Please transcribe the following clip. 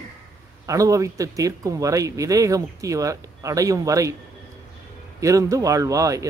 அனுபவித்து தீர்க்கும் வரை, விதேக முக்தி அடையும் வரை இருந்து வாழ்வாய்.